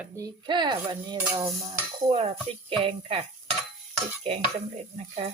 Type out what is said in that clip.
วัสดีค่ะ วันนี้เรามาคั่วพริกแกงค่ะ พริกแกงสำเร็จนะคะ